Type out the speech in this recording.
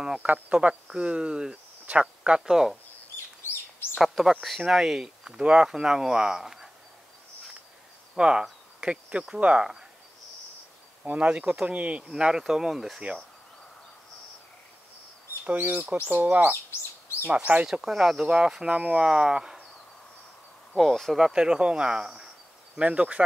カットバック着果とカットバックしないドワーフナムアは結局は同じことになると思うんですよ。ということは、最初からドワーフナムアを育てる方が面倒くさ